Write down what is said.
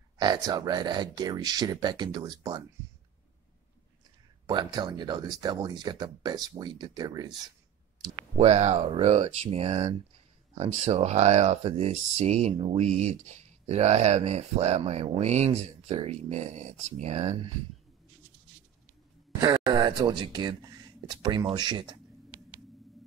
That's all right. I had Gary shit it back into his bun. Boy, I'm telling you, though, this devil, he's got the best weed that there is. Wow, Roach, man. I'm so high off of this Satan weed that I haven't flapped my wings in 30 minutes, man. I told you, kid. It's primo shit.